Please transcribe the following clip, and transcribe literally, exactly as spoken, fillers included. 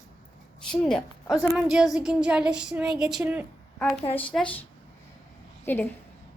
Şimdi o zaman cihazı güncelleştirmeye geçelim arkadaşlar. Gelin.